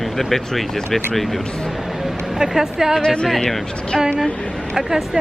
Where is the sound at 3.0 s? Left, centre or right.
Centre.